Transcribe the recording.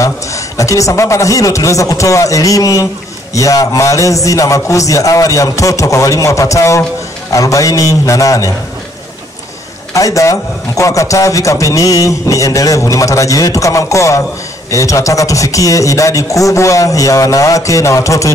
Lakini sambamba na hilo tuliweza kutoa elimu ya malezi na makuzi ya awali ya mtoto kwa walimu wapatao 48. Aidha, mkoa wa Katavi kampeni hii ni endelevu. Ni matarajio yetu kama mkoa tunataka tufikie idadi kubwa ya wanawake na watoto.